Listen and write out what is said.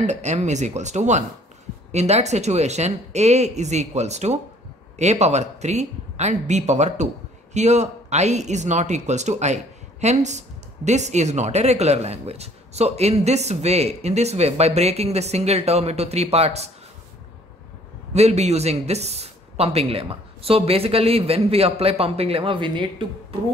M is equals to 1. In that situation, A is equals to A power 3 and B power 2. Here I is not equals to I. Hence, this is not a regular language. So in this way, by breaking the single term into three parts, we'll be using this pumping lemma. So basically, when we apply pumping lemma, we need to prove